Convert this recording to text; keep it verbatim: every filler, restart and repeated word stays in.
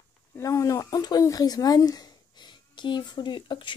Là, on a Antoine Griezmann qui évolue actuellement.